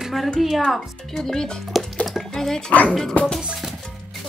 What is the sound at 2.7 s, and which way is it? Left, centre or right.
Speech, left.